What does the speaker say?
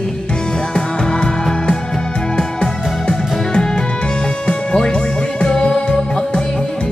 볼 수도 없는.